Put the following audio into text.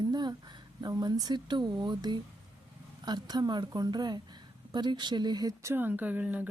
ನಾವು ಮನಸ್ಸಿಟ್ಟು ಓದಿ ಅರ್ಥ ಮಾಡಿಕೊಂಡ್ರೆ ಪರೀಕ್ಷೆಯಲ್ಲಿ ಹೆಚ್ಚು ಅಂಕಗಳನ್ನ.